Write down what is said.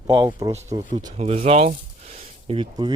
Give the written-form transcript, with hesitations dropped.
Впав, просто тут лежав і відповідно.